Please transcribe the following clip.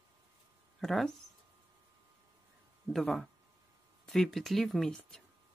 Раз, два. 2 петли вместе.